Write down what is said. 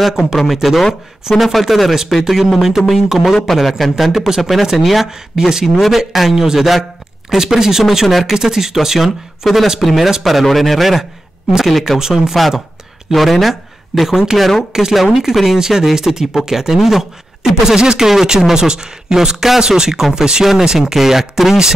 Comprometedor, fue una falta de respeto y un momento muy incómodo para la cantante, pues apenas tenía 19 años de edad. Es preciso mencionar que esta situación fue de las primeras para Lorena Herrera, que le causó enfado. Lorena dejó en claro que es la única experiencia de este tipo que ha tenido. Y pues así es, queridos chismosos, los casos y confesiones en que actrices